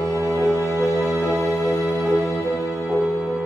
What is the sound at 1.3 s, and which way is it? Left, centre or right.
Music, centre.